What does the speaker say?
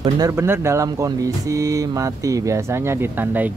Benar-benar dalam kondisi mati, biasanya ditandai.